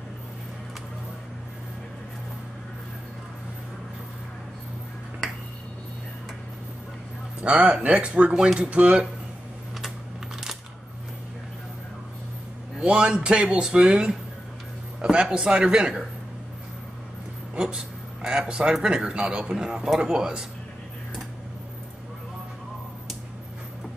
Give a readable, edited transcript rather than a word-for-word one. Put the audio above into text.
All right, next we're going to put 1 tablespoon of apple cider vinegar. Whoops, my apple cider vinegar is not open and I thought it was.